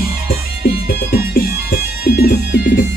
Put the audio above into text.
(no speech)